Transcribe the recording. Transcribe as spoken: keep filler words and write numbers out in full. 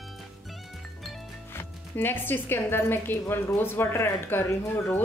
Next इसके अंदर मैं केवल rose water add कर रही हूँ। रोज़।